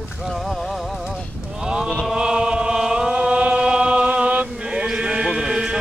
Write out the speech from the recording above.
Аминь.